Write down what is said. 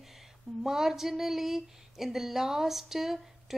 Marginally in the last.